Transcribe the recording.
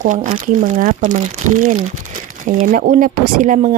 Ko ang aking mga pamangkin. Ayan, nauna po sila mga